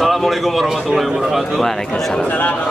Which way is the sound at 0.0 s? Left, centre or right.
Centre.